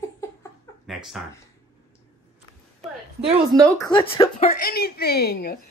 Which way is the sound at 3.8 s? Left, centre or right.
Centre.